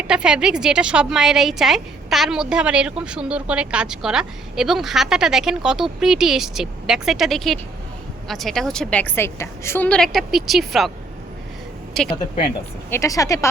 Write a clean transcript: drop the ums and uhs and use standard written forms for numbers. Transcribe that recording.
একটা ফ্যাব্রিক্স যেটা সব মায়েরাই চায়, তার মধ্যে আবার এরকম সুন্দর করে কাজ করা এবং হাতাটা দেখেন কত প্রিটি এসছে। ব্যাক সাইডটা দেখিয়ে, আচ্ছা এটা হচ্ছে ব্যাক সাইডটা, সুন্দর একটা পিচ্চি ফ্রক, ঠিক। সাথে প্যান্ট আছে। এটার সাথে।